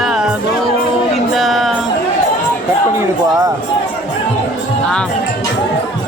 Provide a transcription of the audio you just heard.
Govinda. Cut பண்ணி எடுப்பா. ஆ.